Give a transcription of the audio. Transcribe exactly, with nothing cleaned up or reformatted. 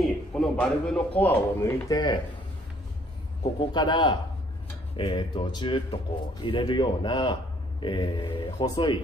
このバルブのコアを抜いて、ここから、えーと、チューッとこう入れるような、えー、細い。